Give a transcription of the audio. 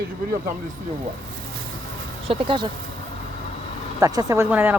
Берем там листы у вас. Що ти кажеш? Так, зараз я візьму, мабуть,